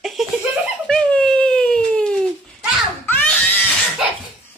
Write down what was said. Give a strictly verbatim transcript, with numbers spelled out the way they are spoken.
Whee!